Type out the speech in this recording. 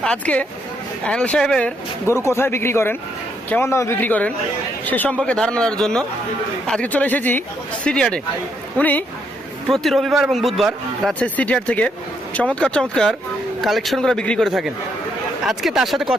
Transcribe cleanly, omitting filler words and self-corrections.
আজকে আইনাল সাহেবের গরু কোথায় বিক্রি করেন, কেমন দামে বিক্রি করেন সে সম্পর্কে ধারণা দেওয়ার জন্য আজকে চলে এসেছি সিটিহাটে। উনি প্রতি রবিবার এবং বুধবার রাজশাহী সিটিহাট থেকে চমৎকার চমৎকার কালেকশনগুলো বিক্রি করে থাকেন। আজকে তার সাথে কথা।